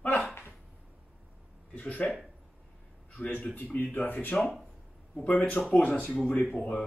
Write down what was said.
Voilà. Qu'est-ce que je fais? Je vous laisse 2 petites minutes de réflexion. Vous pouvez mettre sur pause hein, si vous voulez pour